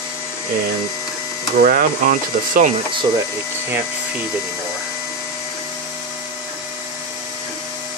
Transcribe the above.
And grab onto the filament so that it can't feed anymore.